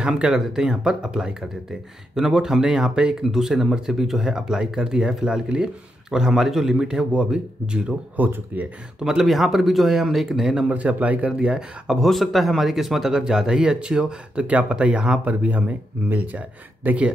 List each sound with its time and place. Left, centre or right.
0.0 s speech: right
8.2 s speech: right
9.0 s speech: centre
10.7 s speech: right
11.3 s speech: centre
12.1 s speech: centre
14.5 s speech: right
14.8 s speech: right
15.2 s speech: right